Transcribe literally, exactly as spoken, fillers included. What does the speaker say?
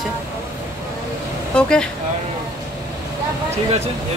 ওকে, ঠিক আছে।